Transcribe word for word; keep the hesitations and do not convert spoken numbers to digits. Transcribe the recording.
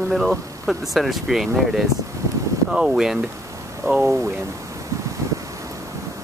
The middle, put the center screen, there it is. Oh, wind. Oh, wind.